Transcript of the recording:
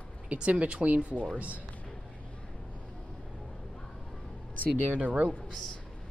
It's in between floors. See there the ropes.